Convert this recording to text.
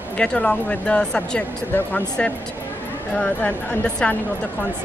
Get along with the subject, the concept, the understanding of the concept.